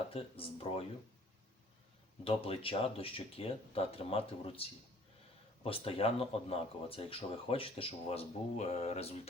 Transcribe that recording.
Зброю до плеча, до щоки та тримати в руці. Постоянно однаково. Це якщо ви хочете, щоб у вас був результат.